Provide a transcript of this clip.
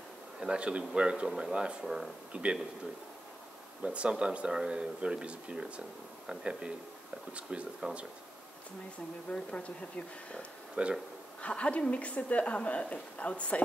And actually worked all my life to be able to do it. But sometimes there are very busy periods, and I'm happy I could squeeze that concert. It's amazing. We're very proud to have you. Yeah, pleasure. How do you mix it outside?